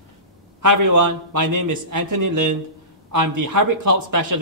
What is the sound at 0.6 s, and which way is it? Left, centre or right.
A man's voice, right.